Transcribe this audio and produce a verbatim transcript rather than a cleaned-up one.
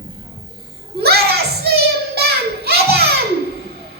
Maraşlıyım ben Edem.